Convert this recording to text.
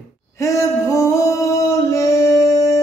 हे भोले।